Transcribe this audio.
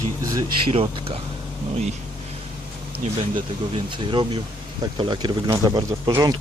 Z środka. No i nie będę tego więcej robił. Tak to lakier wygląda bardzo w porządku.